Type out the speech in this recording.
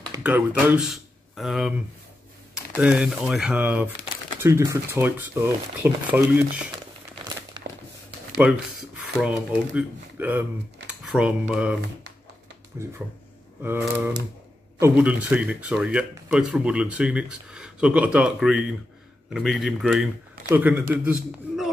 Go with those. Then I have two different types of clump foliage, both from where's it from? Oh, Woodland Scenics, sorry, yeah, both from Woodland Scenics. So I've got a dark green and a medium green. So there's not